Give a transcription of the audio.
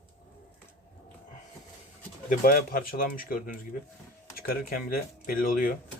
Bir de bayağı parçalanmış gördüğünüz gibi. Çıkarırken bile belli oluyor.